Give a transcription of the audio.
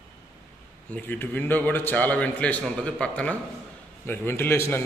మీకు ఇటు విండో కూడా చాలా వెంటిలేషన్ ఉంటుంది. పక్కన మీకు వెంటిలేషన్.